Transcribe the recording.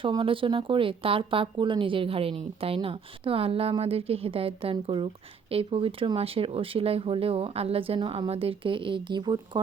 সমালোচনা করে তার পাপগুলো নিজের ঘাড়ে নিই, তাই না? তো আল্লাহ আমাদেরকে হেদায়েত দান করুক। এই পবিত্র মাসের ওসিলায় হলেও আল্লাহ যেন আমাদেরকে এই গীবত।